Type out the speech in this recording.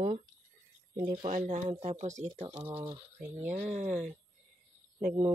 Hindi ko alam. Tapos ito, oh. Ayan.